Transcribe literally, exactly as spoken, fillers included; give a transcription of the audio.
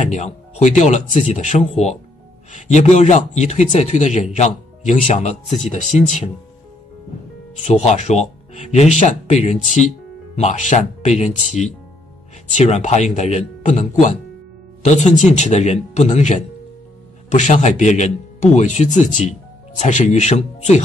良毁掉了自己的生活，也不要让一退再退的忍让影响了自己的心情。俗话说，人善被人欺，马善被人骑。欺软怕硬的人不能惯，得寸进尺的人不能忍。不伤害别人，不委屈自己，才是余生最。